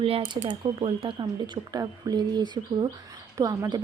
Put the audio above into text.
ফুলে আছে দেখো, বলতা কামড়ে চোখটা ফুলে দিয়েছে পুরো। তো আমাদের।